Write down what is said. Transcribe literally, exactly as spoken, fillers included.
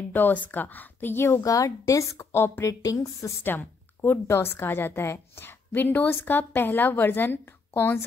DOS का? तो ये होगा disk operating system को डॉस कहा जाता है। विंडोज़ का पहला वर्जन कौन सा?